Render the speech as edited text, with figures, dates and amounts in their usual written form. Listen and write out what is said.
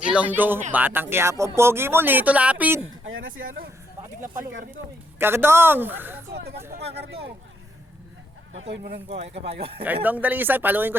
Ilonggo, Batang Quiapo, pogi mo, Lito Lapid. Ayan na si ano. Baka biglang palo. Cardo. Cardong! Cardo, tumakbo ka, Cardo. Batuin mo ng kabayo. Cardong Dalisay, paluin ko.